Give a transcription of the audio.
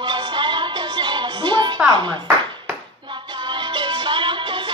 Duas palmas.